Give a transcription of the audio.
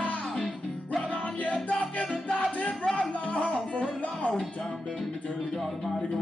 Run on, yeah, ducking and dodging, run along for a long time. Let me tell you, got a mighty.